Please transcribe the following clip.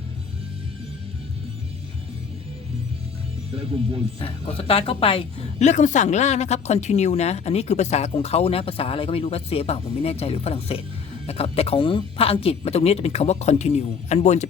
Dragon Ball อ่ะกด start เข้าไปเลือกคำสั่งล่างนะครับ continue นะ อันนี้คือภาษาของเขานะ ภาษาอะไรก็ไม่รู้รัสเซียเปล่าผมไม่แน่ใจหรือฝรั่งเศสนะครับ แต่ของภาคอังกฤษมาตรงนี้จะเป็นคำว่า continue อันบนจะ